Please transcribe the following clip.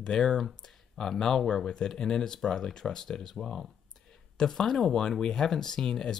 their malware with it, and then it's broadly trusted as well. The final one we haven't seen as